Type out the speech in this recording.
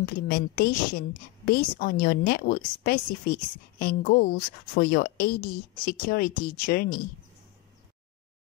Implementation based on your network specifics and goals for your AD security journey.